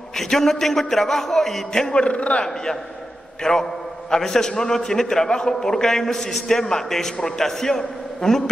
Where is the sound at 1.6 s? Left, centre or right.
Centre.